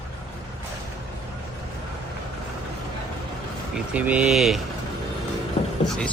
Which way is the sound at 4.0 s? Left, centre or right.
Centre.